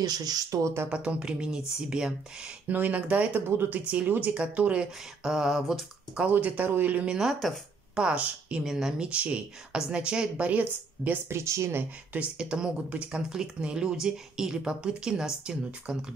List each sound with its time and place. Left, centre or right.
0.0 s speech: right
0.8 s speech: centre
2.7 s speech: right
3.4 s speech: right
4.1 s speech: right
5.2 s speech: centre
6.2 s speech: right
7.1 s speech: centre; by 11.1 s right
11.2 s speech: right
11.7 s speech: right
12.4 s speech: centre